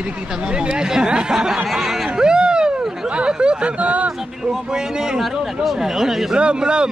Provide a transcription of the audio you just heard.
Kita ngomong. Uku ini. Belum, belum.